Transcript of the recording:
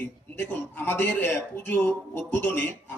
দেখুন, আমাদের পুজো উদ্বোধনে।